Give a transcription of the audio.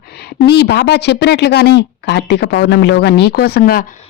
నీ బాబా చెప్పినట్లుగానే కార్తీక పౌర్ణమిలోగా నీకోసంగా